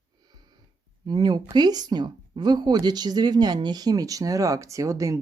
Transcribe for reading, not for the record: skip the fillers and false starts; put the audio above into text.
Ню кисню, виходячи з рівняння хімічної реакції 1.